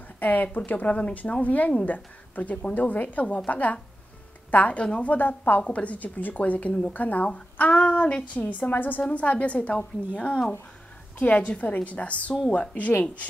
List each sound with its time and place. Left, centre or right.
0.2 s a woman's voice: left
5.1 s a woman's voice: left
5.6 s a woman's voice: left